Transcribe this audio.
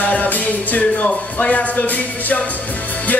Her er min tur nå, og jeg skal gripe sjansen.